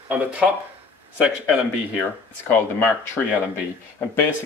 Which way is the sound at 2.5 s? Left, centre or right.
Left.